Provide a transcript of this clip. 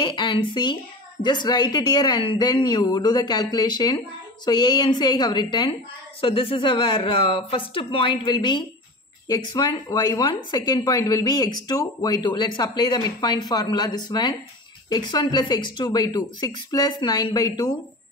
And C. Just write it here and then you do the calculation. So A and C I have written. So this is our first point will be x1, y1. Second point will be x2, y2. Let's apply the midpoint formula. This one, x1 plus x2 by 2, 6 plus 9 by 2.